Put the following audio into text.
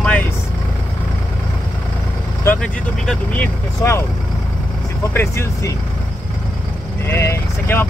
Mas toca de domingo a domingo, pessoal. Se for preciso, sim. Isso aqui é uma